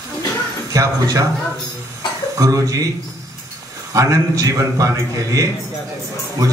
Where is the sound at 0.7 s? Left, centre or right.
Right.